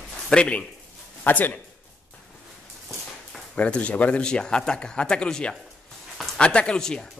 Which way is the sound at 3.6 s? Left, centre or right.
Left.